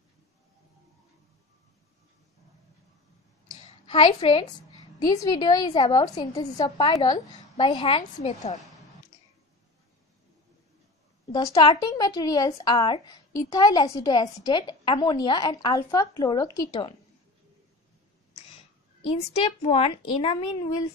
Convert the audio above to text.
Hi friends, this video is about synthesis of pyrrole by Hanks method. The starting materials are ethyl acetoacetate, ammonia and alpha chloroketone. In step 1, enamine will